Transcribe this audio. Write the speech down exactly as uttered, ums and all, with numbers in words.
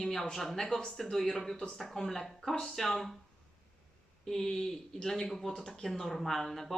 Nie miał żadnego wstydu i robił to z taką lekkością. I, i dla niego było to takie normalne, bo